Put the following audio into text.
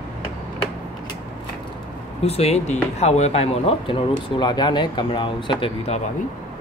ခုဆိုရင်ဒီ hardware ပိုင်းပေါ့နော်ကျွန်တော်တို့ solar ပြားနဲ့ကင်မရာကိုဆက်သွယ်ပြီးသွားပါပြီ။